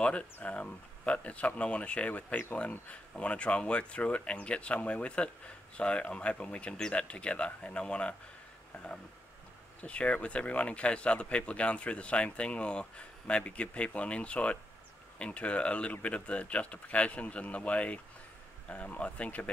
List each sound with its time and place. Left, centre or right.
0.0 s speech: left